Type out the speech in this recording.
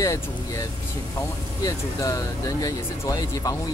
业主也请同业主的人员也是着 A 级防护衣。